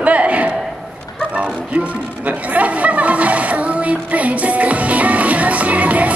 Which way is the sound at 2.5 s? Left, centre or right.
Right.